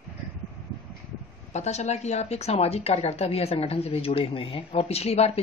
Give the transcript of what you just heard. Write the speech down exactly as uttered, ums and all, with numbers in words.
पता चला कि आप एक सामाजिक कार्यकर्ता भी है, संगठन से भी जुड़े हुए हैं और पिछली बार।